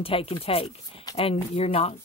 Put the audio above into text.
Take and take, and you're not.